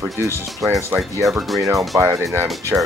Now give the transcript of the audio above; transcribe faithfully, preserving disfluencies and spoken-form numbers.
Produces plants like the Evergreen Elm Biodynamic Cherry.